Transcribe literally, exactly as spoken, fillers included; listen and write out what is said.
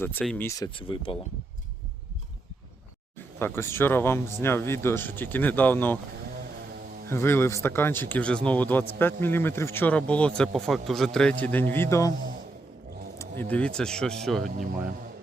За цей місяць випало. Так, ось вчора вам зняв відео, що тільки недавно вилив стаканчики, вже знову двадцять п'ять міліметрів вчора було. Це по факту вже третій день відео. І дивіться, що сьогодні маємо.